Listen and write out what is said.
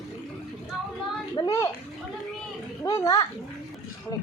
Naulan. Dali. Malamig. Hindi nga.